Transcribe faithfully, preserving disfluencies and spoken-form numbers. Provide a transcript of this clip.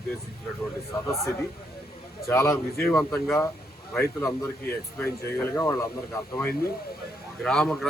ఉద్దేశించినటువంటి సదస్సు ఇది. చాలా విజయవంతంగా రైతులందరికీ ఎక్స్ప్లెయిన్ చేయగలిగా వాళ్ళందరికీ అర్థమైంది. గ్రామ గ్రామ.